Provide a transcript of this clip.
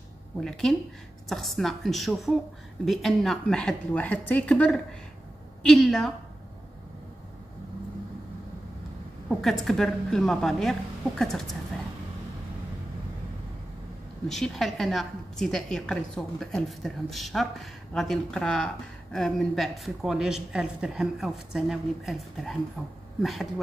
ولكن تخصنا نشوفوا بان ما حد الواحد تيكبر الا وكتكبر المبالغ وكترتفع. ماشي بحال أنا ابتدائي قريته ب1000 درهم في الشهر، غادي نقرا من بعد في ال collège ب1000 درهم او في الثانوي ب1000 درهم، او ما حد.